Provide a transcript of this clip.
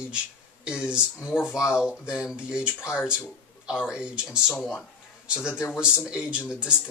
Age is more vile than the age prior to our age, and so on. So that there was some age in the distant.